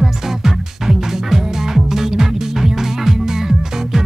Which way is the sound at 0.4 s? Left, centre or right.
Centre.